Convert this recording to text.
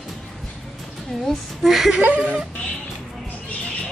Yes.